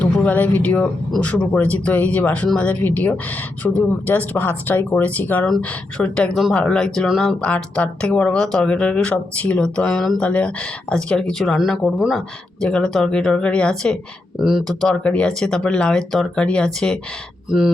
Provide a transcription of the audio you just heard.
দুপুরবেলায় ভিডিও শুরু করেছি। তো এই যে বাসন মাজার ভিডিও, শুধু জাস্ট ভাতটাই করেছি, কারণ শরীরটা একদম ভালো লাগছিল না। আর তার থেকে বড় কথা তরকারি টরকারি সব ছিল, তো আমি বললাম তাহলে আজকে আর কিছু রান্না করব না, যেখানে তরকারি টরকারি আছে, তো তরকারি আছে, তারপরে লাউয়ের তরকারি আছে।